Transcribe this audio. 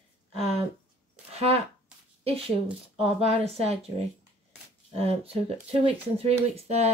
Heart issues or minor surgery. So we've got 2 weeks and 3 weeks there.